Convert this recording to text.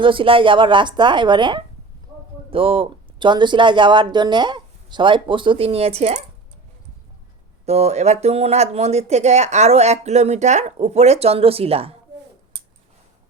চন্দ্রশিলায় যাওয়ার রাস্তা এবারে। তো চন্দ্রশিলায় যাওয়ার জন্যে সবাই প্রস্তুতি নিয়েছে। তো এবার তুঙ্গনাথ মন্দির থেকে আরও 1 কিলোমিটার উপরে চন্দ্রশিলা।